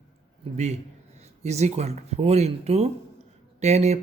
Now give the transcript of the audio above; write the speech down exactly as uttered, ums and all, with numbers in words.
B is equal four into tan A.